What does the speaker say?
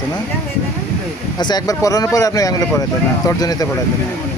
না? আচ্ছা, একবার পড়ানোর পরে আপনি আঙুলে পড়াই দেন, তর্জনীতে পড়াই দেন।